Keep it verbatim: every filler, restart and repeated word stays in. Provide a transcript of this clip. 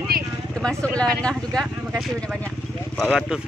Termasuklah Ngah juga. Terima kasih banyak-banyak. empat ratus.